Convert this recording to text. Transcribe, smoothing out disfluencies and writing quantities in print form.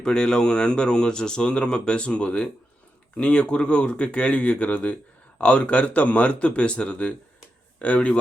அடிப்படையில் உங்கள் நண்பர் உங்கள் சுதந்திரமாக பேசும்போது நீங்கள் குறுக்க குறுக்க கேள்வி கேட்குறது, அவர் கருத்தை மறுத்து பேசுகிறது, இப்படி.